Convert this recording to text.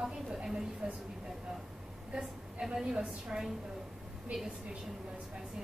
Talking to Emily first would be better, because Emily was trying to make the situation worse by saying.